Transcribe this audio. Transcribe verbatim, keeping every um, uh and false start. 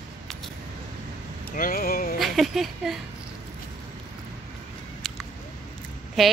Oh. Hey.